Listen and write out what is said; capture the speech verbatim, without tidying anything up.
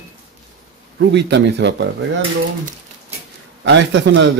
Ruby también se va para regalo. Ah, esta es una de